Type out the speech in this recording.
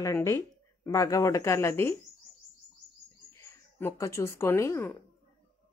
అండి, బాగా ఉడకాలి. అది ముక్క చూసుకొని.